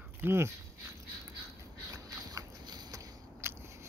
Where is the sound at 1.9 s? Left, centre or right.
Right.